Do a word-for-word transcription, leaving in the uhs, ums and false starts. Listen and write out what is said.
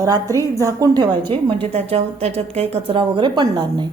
रात्री झाकून ठेवायचे, म्हणजे त्याच्या त्याच्यात काही कचरा वगैरे पडणार नाही.